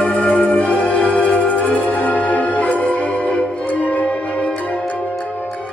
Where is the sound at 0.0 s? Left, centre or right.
Left.